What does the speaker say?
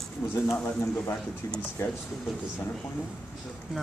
Was it not letting them go back to 2D sketch to put the center point in? No.